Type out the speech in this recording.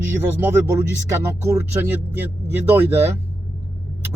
W rozmowy, bo ludziska, no kurczę, nie dojdę.